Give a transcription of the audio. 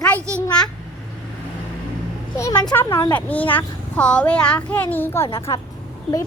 ใครจริงนะ ที่มันชอบนอนแบบนี้นะ ขอเวลาแค่นี้ก่อนนะครับบ๊าย